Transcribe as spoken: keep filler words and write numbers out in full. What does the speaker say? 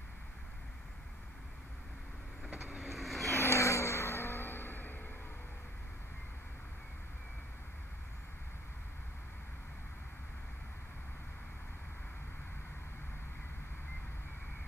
(no speech)